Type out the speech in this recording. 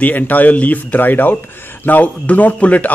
The entire leaf dried out. Now, do not pull it